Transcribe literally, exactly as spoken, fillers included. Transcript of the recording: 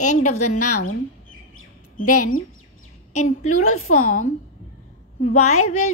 End of the noun, then in plural form Y will.